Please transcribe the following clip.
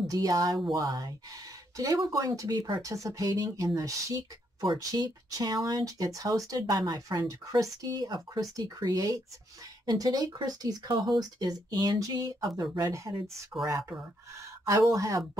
DIY. Today we're going to be participating in the Chic for Cheap Challenge. It's hosted by my friend Christy of Christy Creates. And today Christy's co-host is Angie of the Redheaded Scrapper. I will have